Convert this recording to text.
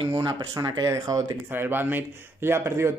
Ninguna persona que haya dejado de utilizar el Batmate y haya perdido.